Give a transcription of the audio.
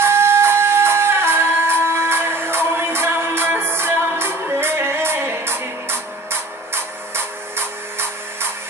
I only got myself to blame.